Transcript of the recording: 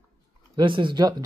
This is